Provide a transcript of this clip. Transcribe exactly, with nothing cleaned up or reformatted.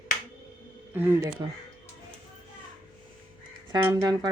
হুম, দেখো স্নান ধান করা।